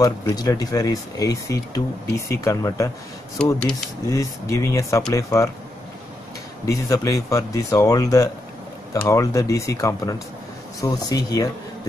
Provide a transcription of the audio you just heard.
For bridge rectifier is AC to DC converter. So this is giving a supply for DC supply for this all the DC components. So see here,